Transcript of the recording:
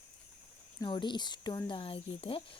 ನೋಡಿ, ಇಷ್ಟೊಂದು ಆಗಿದೆ.